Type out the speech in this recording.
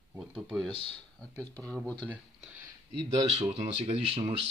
Вот ППС опять проработали. И дальше вот у нас ягодичная мышца.